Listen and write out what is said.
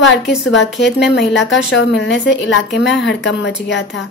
की सुबह खेत में महिला का शव मिलने से इलाके में हड़कंप मच गया था।